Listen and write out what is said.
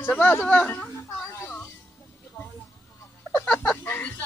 Saba, saba.